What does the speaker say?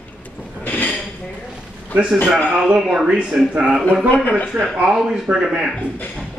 This is a little more recent. When going on a trip, always bring a map.